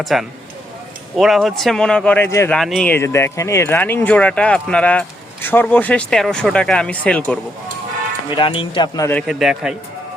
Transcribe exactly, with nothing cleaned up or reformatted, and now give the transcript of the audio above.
চান, ওরা হচ্ছে মনে করে যে রানিং। এই যে দেখেন, এই রানিং জোড়াটা আপনারা সর্বশেষ তেরোশো টাকা আমি সেল করব। আমি রানিংটা আপনাদেরকে দেখাই।